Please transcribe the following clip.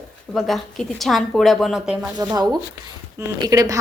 बघा किती छान पोळ्या बनवत आहे माझा भाऊ. इकडे.